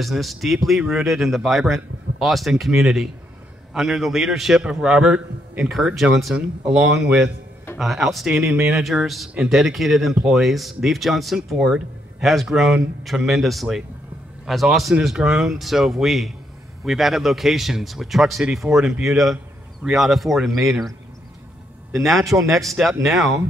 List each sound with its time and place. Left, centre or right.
0.0 s a man's voice: centre
6.3 s a man's voice: centre
7.8 s a man's voice: centre
21.9 s a man's voice: centre